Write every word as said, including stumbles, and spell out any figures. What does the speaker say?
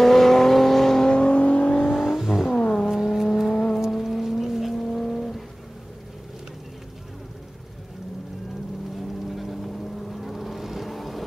(no speech)